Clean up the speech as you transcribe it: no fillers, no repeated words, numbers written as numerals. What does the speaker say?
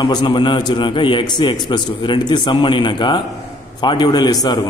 Numbers நம்ம என்ன வச்சிருக்கோம்னாக்கா X, X plus 2 இது ரெண்டுத்தையும் சம் பண்ணினாக்கா 40 விட லெஸ்ஸாக இருக்கும்.